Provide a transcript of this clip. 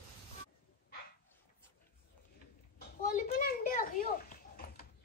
होली पण अंडे हो।